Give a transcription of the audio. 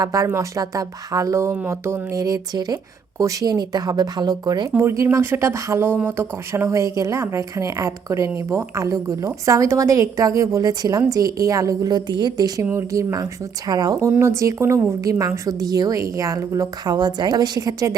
আবার মশলাটা ভালো মতো নেড়ে চেড়ে কষিয়ে নিতে হবে ভালো করে। মুরগির মাংসটা ভালো মতো কষানো হয়ে গেলে আমরা এখানে অ্যাড করে নিব আলুগুলো। সো আমি তোমাদের একটু আগে বলেছিলাম যে এই আলুগুলো দিয়ে দেশি মুরগির মাংস ছাড়াও অন্য যে কোনো মুরগির মাংস দিয়েও এই আলুগুলো খাওয়া যায়, তবে সেক্ষেত্রে।